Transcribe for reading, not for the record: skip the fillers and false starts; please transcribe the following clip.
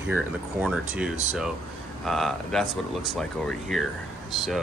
Here in the corner too. So that's what it looks like over here. So.